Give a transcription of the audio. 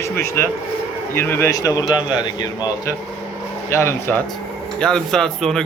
Geçmişti. 25'te buradan verdik, 26. Yarım saat. Yarım saat sonra.